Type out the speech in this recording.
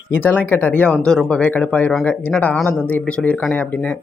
இதெல்லாம் கேட்ட ரியா வந்து ரொம்பவே கடுப்பாயிருவாங்க. என்னடா ஆனந்த் வந்து இப்படி சொல்லியிருக்கானே அப்படின்னு.